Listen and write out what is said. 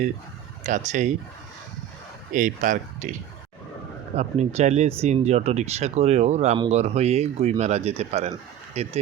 কাছেই এই পার্কটি। আপনি চাইলে সিএনজি অটোরিকশা করেও রামগড় হয়ে গুইমারা যেতে পারেন। এতে।